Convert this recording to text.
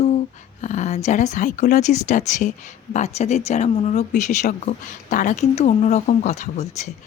যারা সাইকোলজিস্ট আছে, বাচ্চাদের যারা মনোরোগ বিশেষজ্ঞ, তারা কিন্তু অন্যরকম কথা বলছে।